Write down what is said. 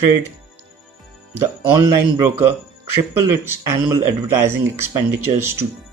Trade, the online broker, tripled its annual advertising expenditures to